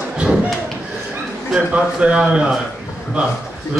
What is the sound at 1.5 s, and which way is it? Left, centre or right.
A man's voice, centre.